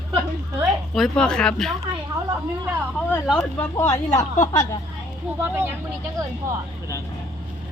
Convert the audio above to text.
เฮ้ย โอ้ยพ่อครับ เราให้เขารอบนึงแล้วเขาเอิ้นเราว่าพ่อนี่แหละพ่ออะ ผู้บ่เป็นหยังมื้อนี้จังเอิ้นพ่อ เป็นหยัง